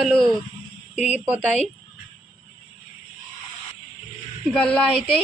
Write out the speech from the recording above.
ఇరిగిపోతాయి. గల్లా అయితే.